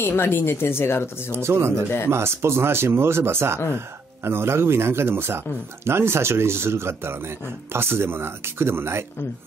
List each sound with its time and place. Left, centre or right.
0.0 s speech: left
1.3 s speech: right